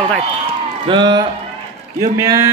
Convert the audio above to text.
र यो म्याच।